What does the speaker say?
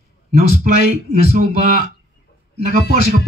Nongsupply nga sngew ba na ka por sha ka